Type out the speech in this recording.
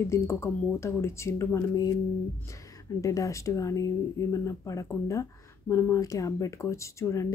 దీనికి ఒక మూత కూడా ఇచ్చిండ్రు. మనం ఏం అంటే డస్ట్ కానీ ఏమన్నా పడకుండా మనం ఆ క్యాప్ పెట్టుకోవచ్చు. చూడండి.